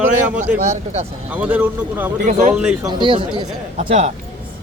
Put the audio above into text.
আমাদের অন্য কোনো, আমাদের দল নেই, সংগঠন নেই। আচ্ছা।